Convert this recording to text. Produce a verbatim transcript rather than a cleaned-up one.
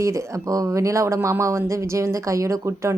அப்போது வெண்ணிலாவோட மாமா வந்து விஜய் வந்து கையோட கூப்பிட்டு.